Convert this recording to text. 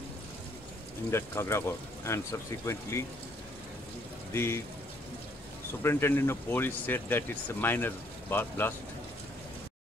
In that Khagragarh, and subsequently the superintendent of police said that it's a minor blast.